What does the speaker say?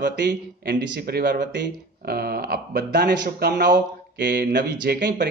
વતી, એનડીસી પરિવાર વતી આપ બધાને શુભકામનાઓ કે નવી જે કંઈ.